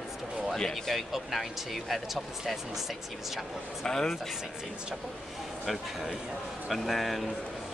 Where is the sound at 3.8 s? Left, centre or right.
Centre.